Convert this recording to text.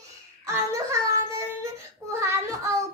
Аны халаанын куһааны.